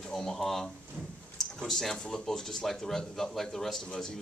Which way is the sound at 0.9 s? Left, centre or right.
Right.